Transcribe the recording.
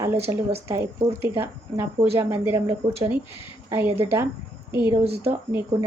ఆలోచనలు వస్తాయి. పూర్తిగా నా పూజా మందిరంలో కూర్చొని నా ఎదుట ఈ రోజుతో నీకున్న.